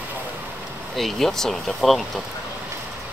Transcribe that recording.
E io sono già pronto.